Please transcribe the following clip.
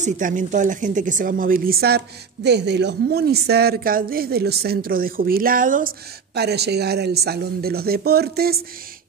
Y también toda la gente que se va a movilizar desde los Municerca, desde los centros de jubilados, para llegar al Salón de los Deportes.